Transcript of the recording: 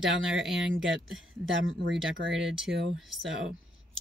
Down there and get them redecorated too. So.